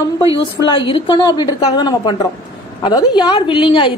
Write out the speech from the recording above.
ரொம்ப யூஸ்ஃபுல்லா இருக்கணும் அப்படின்றதுக்காக தான் நம்ம பண்றோம். அதாவது யார் வில்லிங்கா.